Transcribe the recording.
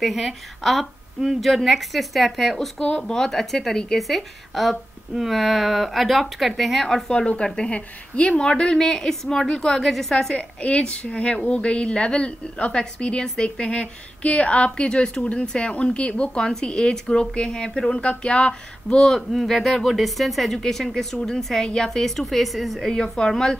हैं। आप जो नेक्स्ट स्टेप है उसको बहुत अच्छे तरीके से अडॉप्ट करते हैं और फॉलो करते हैं। ये मॉडल में, इस मॉडल को अगर जिस तरह से एज है वो गई, level of experience देखते हैं कि आपके जो स्टूडेंट्स हैं उनकी वो कौन सी एज ग्रुप के हैं, फिर उनका क्या वो वेदर वो डिस्टेंस एजुकेशन के स्टूडेंट्स हैं या face to face या फॉर्मल।